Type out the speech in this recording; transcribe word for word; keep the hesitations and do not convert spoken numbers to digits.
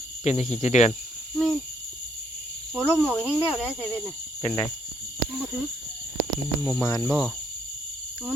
เป็นแต่ขี้จะเดือน แม่น หัวลมหมอกแห้งแล้วได้ใส่เบ็ดน่ะ เป็นได มันบ่ถือ มันบ่มานบ่?